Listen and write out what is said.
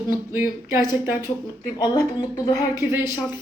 Mutluyum. Gerçekten çok mutluyum. Allah bu mutluluğu herkese yaşatsın.